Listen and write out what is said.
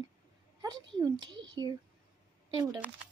How did he even get here? Eh, whatever.